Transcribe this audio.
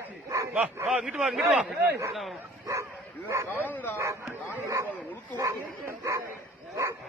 வா வா, இங்கிட்டு வா, இங்கிட்டு வா.